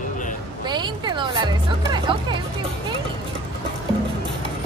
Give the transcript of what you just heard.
20 dólares. Ok.